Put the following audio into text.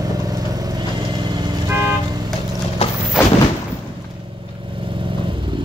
(no speech)